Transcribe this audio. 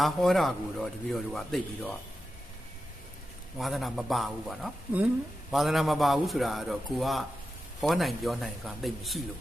ဟောတာကိုတော့တပည့်တော်တို့ကသိပြီးတော့ဝါသနာမပါဘူးပေါ့နော်။ ဝါသနာမပါဘူးဆိုတာကတော့ကိုကဟောနိုင်ပြောနိုင်ကသိမရှိလို့။